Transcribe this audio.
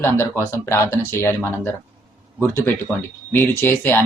అందరి కోసం ప్రార్థన చేయాలి మనందరం. గుర్తుపెట్టుకోండి, మీరు చేసే.